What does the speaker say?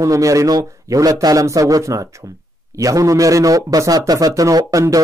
ሜሪኖ የሁለት ዓለም ሰዎች ናቸው። የአሁኑ ሜሪኖ በሳት ተፈትኖ እንደ